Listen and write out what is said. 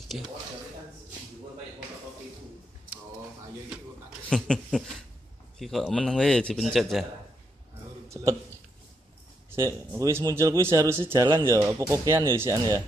Iki. Oh, ayo iki kok. Iki kok meneng wae dipencet ya. Cepet. Sik, wis muncul kuwi seharusnya jalan ya, apa kokean ya isian ya.